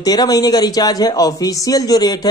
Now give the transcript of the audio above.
13 महीने का रिचार्ज है, ऑफिशियल जो रेट है।